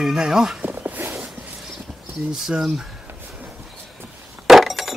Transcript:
Now is